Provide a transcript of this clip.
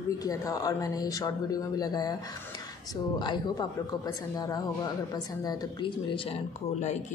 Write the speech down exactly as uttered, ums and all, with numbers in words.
भी किया था और मैंने ये शॉर्ट वीडियो में भी लगाया। सो I hope आप लोग को पसंद आ रहा होगा। अगर पसंद आए तो प्लीज़ मेरे चैनल को लाइक।